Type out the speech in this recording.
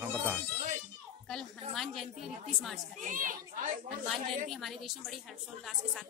हाँ, बताएं। कल हनुमान जयंती और 31 मार्च का दिन है। हनुमान जयंती हमारे देश में बड़ी हर्षोल्लास के साथ।